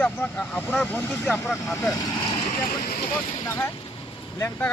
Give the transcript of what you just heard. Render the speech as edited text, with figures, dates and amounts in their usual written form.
আপোনাৰ বন্ধু যদি আপোনাক মাতে, তেতিয়া আপুনি কি ক'ব? যদি নাহে, লেংটা।